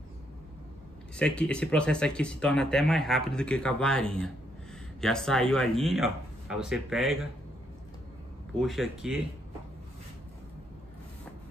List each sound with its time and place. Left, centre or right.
1.1 s speech: centre
8.5 s speech: centre